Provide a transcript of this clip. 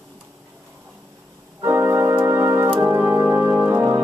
(no speech)